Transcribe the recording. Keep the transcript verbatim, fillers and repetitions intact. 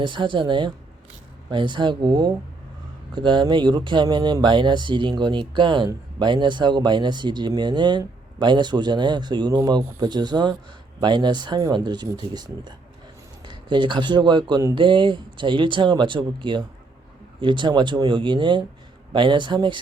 사잖아요. 마이너스 사고 그 다음에 이렇게 하면은 마이너스 일인 거니까 마이너스 하고 마이너스 일이면은 마이너스 오잖아요. 그래서 요 놈하고 곱해줘서 마이너스 삼이 만들어지면 되겠습니다. 그래서 이제 값을 구할 건데, 자, 일 창을 맞춰볼게요. 일 창 맞춰보면 여기는 마이너스 삼 엑스.